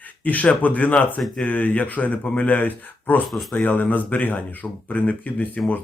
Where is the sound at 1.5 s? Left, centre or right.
Left.